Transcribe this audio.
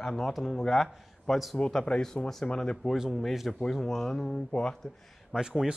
Anota num lugar, pode se voltar para isso uma semana depois, um mês depois, um ano, não importa. Mas com isso